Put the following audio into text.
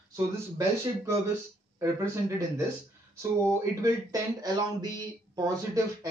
So this bell-shaped curve is represented in this. So it will tend along the positive